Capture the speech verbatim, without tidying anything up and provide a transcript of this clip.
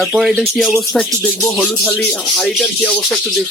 তারপর এটার কি অবস্থা একটু দেখবো, হলুদ হালি হাড়িটার কি অবস্থা একটু দেখি।